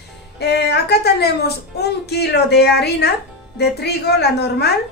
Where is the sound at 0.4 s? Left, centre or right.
Left.